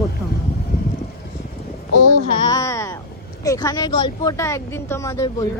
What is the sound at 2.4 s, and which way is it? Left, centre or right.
Speech, centre.